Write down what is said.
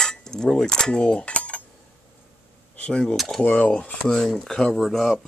Really cool single coil thing covered up.